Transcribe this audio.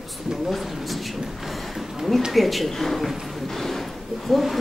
Поступало у нас 90 человек. А у них 5 человек меняют в год.